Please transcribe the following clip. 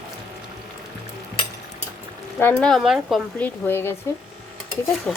রান্না আমার কমপ্লিট হয়ে গেছে, ঠিক আছে।